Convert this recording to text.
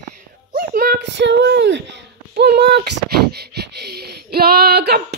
Max, Max. Ja.